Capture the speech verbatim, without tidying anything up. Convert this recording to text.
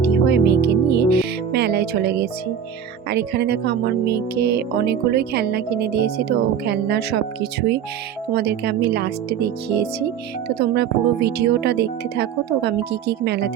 হয়ে মেয়েকে নিয়ে মেলায় চলে গেছি। আর এখানে দেখো আমার মেয়েকে অনেকগুলোই খেলনা কিনে দিয়েছি, তো খেলনার সব কিছুই তোমাদেরকে আমি লাস্টে দেখিয়েছি। তো তোমরা পুরো ভিডিওটা দেখতে থাকো, তো আমি কী কী মেলাতে।